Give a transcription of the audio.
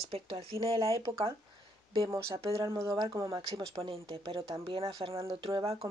Respecto al cine de la época, vemos a Pedro Almodóvar como máximo exponente, pero también a Fernando Trueba.